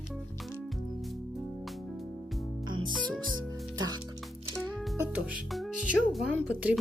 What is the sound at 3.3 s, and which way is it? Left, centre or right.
Music, centre.